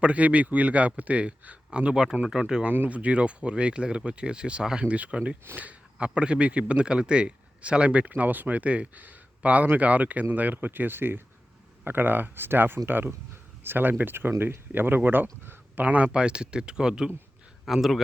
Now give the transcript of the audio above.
అప్పటికీ మీకు వీలు కాకపోతే అందుబాటులో ఉన్నటువంటి 104 వెహికల్ దగ్గరకు వచ్చేసి సహాయం తీసుకోండి. అప్పటికి మీకు ఇబ్బంది కలిగితే సెలైన్ పెట్టుకునే అవసరం అయితే ప్రాథమిక ఆరోగ్య కేంద్రం దగ్గరకు వచ్చేసి అక్కడ స్టాఫ్ ఉంటారు, సెలైన్ పెట్టించుకోండి. ఎవరు కూడా ప్రాణాపాయ స్థితి తెచ్చుకోవద్దు. అందరూ.